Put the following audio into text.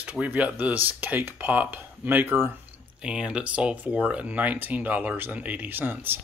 We've got this cake pop maker, and it sold for $19.80.